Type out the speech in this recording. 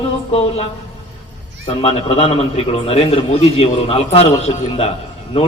ಕೋಲ. ಸನ್ಮಾನ್ಯ ಪ್ರಧಾನಮಂತ್ರಿಗಳು ನರೇಂದ್ರ ಮೋದಿಜಿಯವರು ನಾಲ್ಕಾರು ವರ್ಷದಿಂದ.